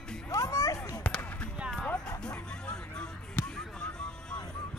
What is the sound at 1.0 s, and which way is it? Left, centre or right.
Basketball bounce, left.